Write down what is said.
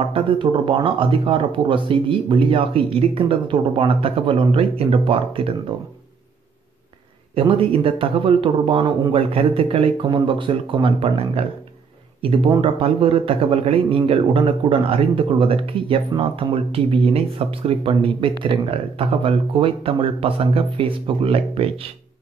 பட்டது தொடர்பான அதிகாரப்பூர்வ செய்தி வெளியாகி இருக்கின்றது தொடர்பான தகவல் ஒன்றை இன்று பார்த்திருந்தோம். எமது இந்த தகவல் தொடர்பான உங்கள் கருத்துக்களை கொமெண்ட் பாக்ஸில் கொமெண்ட் பண்ணுங்கள். இது போன்ற பல்வேறு தகவல்களை நீங்கள் உடனுக்குடன் அறிந்து கொள்வதற்கு எஃப்னா தமிழ் டிவியினை சப்ஸ்கிரைப் பண்ணி வைத்திருங்கள். தகவல் குவைத் தமிழ் பசங்க Facebook like page.